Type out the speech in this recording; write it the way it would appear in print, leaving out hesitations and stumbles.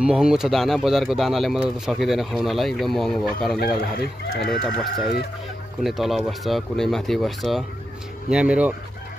महँगो छ दाना, बजारको दानाले मात्र त सकिँदैन खुवाउनलाई, एकदम महँगो भएको कारणले गर्दाखेरि। अहिले यता बस्छ है, कुनै तल बस्छ, कुनै माथि बस्छ। यहाँ मेरो।